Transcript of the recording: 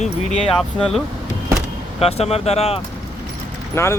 VDI optional. Customer ధర నాలుగు.